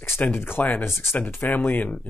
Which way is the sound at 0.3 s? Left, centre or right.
Left.